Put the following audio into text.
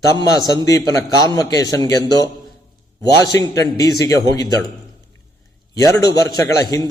ತಮ್ಮ ಸಂದೀಪನ ಕಾನ್ವೊಕೇಶನ್ಗೆಂದು ವಾಷಿಂಗ್ಟನ್ ಡಿಸಿಗೆ ಹೋಗಿದ್ದಳು. 2 ವರ್ಷಗಳ ಹಿಂದೆ.